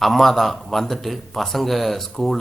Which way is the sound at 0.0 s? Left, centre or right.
Centre.